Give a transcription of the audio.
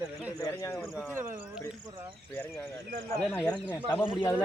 அதே நான் இறங்குறேன், தவ முடியாதுல.